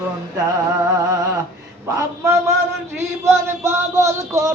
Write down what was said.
বাপ মা মানুষ জীবন পাগল।